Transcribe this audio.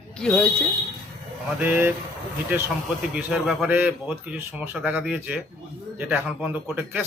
কি হয়েছে? আমাদের ভিটের সম্পত্তি বিষয়ের ব্যাপারে বহুত কিছু সমস্যা দেখা দিয়েছে, যেটা এখন পর্যন্ত কোর্টে কেস।